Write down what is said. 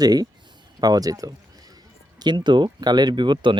পাওয়া যেত। কিন্তু কালের বিবর্তনে।